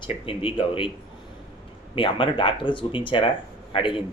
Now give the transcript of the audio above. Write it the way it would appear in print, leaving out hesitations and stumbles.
చెప్పింది గౌరీ. మీ అమ్మను డాక్టర్ చూపించారా? అడిగింది.